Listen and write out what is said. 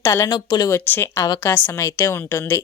తలనొప్పులు వచ్చే అవకాశం అయితే ఉంటుంది.